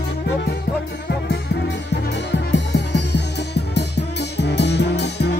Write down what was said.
Hop, hop, hop.